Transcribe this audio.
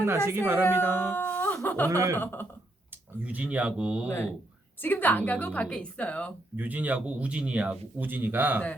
나시기 바랍니다. 오늘 유진이하고 네. 지금도 안 가고 밖에 있어요. 유진이하고 우진이가 네.